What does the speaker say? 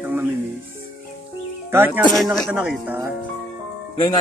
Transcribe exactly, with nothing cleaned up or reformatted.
Kitang namimiss. Kahit nga ngayon lang kita nakita. Ngayon.